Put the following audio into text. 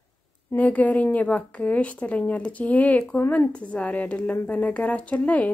ንገሪኝ እባክሽ ትለኛለች። ይሄ comment ዛሬ አይደለም በነገራችን ላይ።